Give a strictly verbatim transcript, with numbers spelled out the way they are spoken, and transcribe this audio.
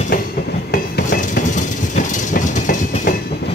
(no speech)